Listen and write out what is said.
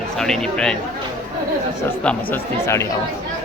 સાડીની price સસ્તામાં સસ્તી સાડી આવો.